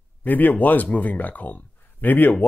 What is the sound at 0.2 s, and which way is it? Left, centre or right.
Speech, left.